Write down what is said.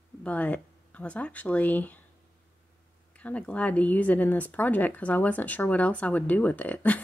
But I was actually kind of glad to use it in this project because I wasn't sure what else I would do with it.